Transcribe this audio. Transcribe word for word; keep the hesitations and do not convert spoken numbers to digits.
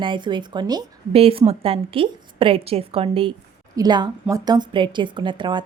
వేసుకొని బేస్ మొత్తానికి స్ప్రెడ్ చేసుకోండి. ఇలా మొత్తం స్ప్రెడ్ చేసుకున్న తర్వాత.